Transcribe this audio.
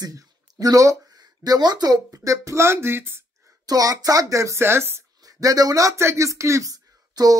You know, they planned it to attack themselves. Then they will not take these clips to